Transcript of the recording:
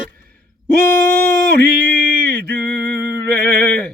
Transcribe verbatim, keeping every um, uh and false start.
우리들의.